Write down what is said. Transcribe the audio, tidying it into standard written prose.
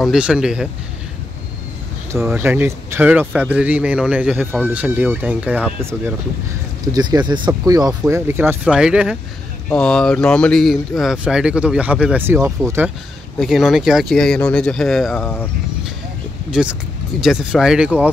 Foundation day है, तो 23 फरवरी में इन्होंने जो है फाउंडेशन डे होता है इनका यहाँ पे सऊदी अरब में, तो जिसकी वजह से सबको ही ऑफ हुआ है। लेकिन आज फ्राइडे है और नॉर्मली फ्राइडे को तो यहाँ पे वैसे ही ऑफ होता है, लेकिन इन्होंने क्या किया है, इन्होंने जो है जैसे फ्राइडे को ऑफ।